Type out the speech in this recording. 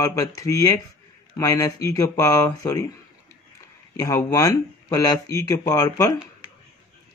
पर 3x minus ई के power, sorry यहाँ 1 प्लस ई के पावर पर।